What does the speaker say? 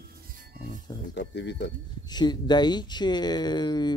Am înțeles. În captivitate. Și de aici.